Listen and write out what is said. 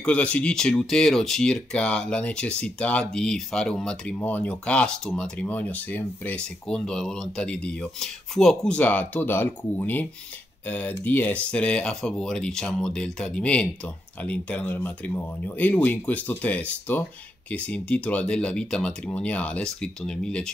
Cosa ci dice Lutero circa la necessità di fare un matrimonio casto, un matrimonio sempre secondo la volontà di Dio? Fu accusato da alcuni di essere a favore, diciamo, del tradimento all'interno del matrimonio, e lui in questo testo, che si intitola Della vita matrimoniale, scritto nel